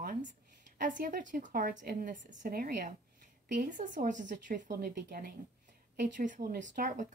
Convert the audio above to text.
Wands as the other two cards in this scenario. The Ace of Swords is a truthful new beginning, a truthful new start with